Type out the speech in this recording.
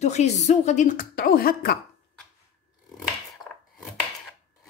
خيزو غادي نقطعوه هكا.